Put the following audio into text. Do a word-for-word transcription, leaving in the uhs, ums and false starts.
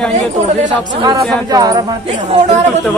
आएंगे तो फिर आपसे मिलते हैं। तो बिल्कुल।